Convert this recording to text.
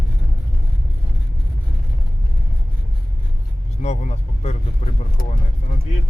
Знову у нас попереду припаркований автомобіль.